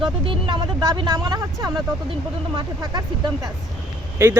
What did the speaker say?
যতদিন আমাদের দাবি না মানা হচ্ছে, আমরা ততদিন পর্যন্ত মাঠে থাকার সিদ্ধান্তে আছি। এই।